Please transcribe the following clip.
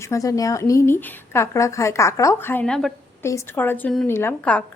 ভাজা নিইনি, কাঁকড়া খায়, কাঁকড়াও খায় না, বাট টেস্ট করার জন্য নিলাম।